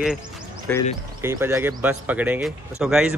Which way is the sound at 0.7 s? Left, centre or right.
Centre.